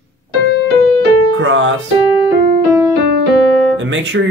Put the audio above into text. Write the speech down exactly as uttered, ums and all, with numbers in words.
Cross. And make sure